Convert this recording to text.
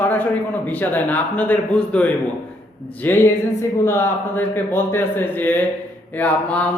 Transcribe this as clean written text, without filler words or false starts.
সরাসরি কোনো ভিসা দেয় না। আপনাদের বুঝতে হইব, যেই এজেন্সিগুলো আপনাদেরকে বলতে আছে যে।